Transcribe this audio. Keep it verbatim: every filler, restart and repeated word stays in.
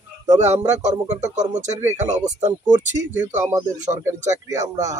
তবে আমরা কর্মকর্তা কর্মচারীরা এখানে অবস্থান করছি, যেহেতু আমাদের সরকারি চাকরি, আমরা।